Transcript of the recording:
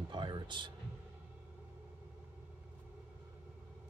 Pirates.